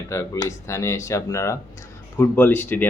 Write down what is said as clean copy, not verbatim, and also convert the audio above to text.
মেটাকুলি স্থানে এসে আপনারা ফুটবল স্টেডিয়াম।